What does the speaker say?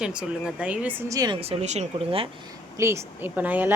சொல்லுங்கள். தயவு செஞ்சு எனக்கு சொல்யூஷன் கொடுங்க ப்ளீஸ். இப்போ நான் எல்லா.